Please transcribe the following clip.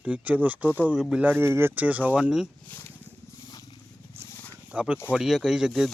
ઠીક છે દોસ્તો, તો એ બિલાડી અહીંયા જ છે સવારની. તો આપણે ખોડીએ કઈ જગ્યાએ.